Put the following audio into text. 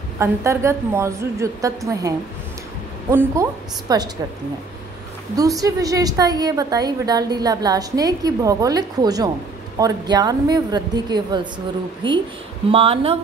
अंतर्गत मौजूद जो तत्व हैं उनको स्पष्ट करती हैं। दूसरी विशेषता ये बताई Vidal de la Blache ने कि भौगोलिक खोजों और ज्ञान में वृद्धि के फलस्वरूप ही मानव